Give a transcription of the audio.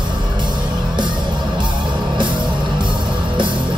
(no speech)